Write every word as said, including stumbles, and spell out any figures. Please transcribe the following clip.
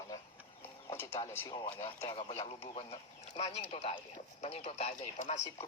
นะ คนที่ตายเลยชื่อโอนะแต่ก็บ่อยากรู้บูกันนะมายิงตัวตายเลยมายิงตัวตายได้ประมาณสิบกว่า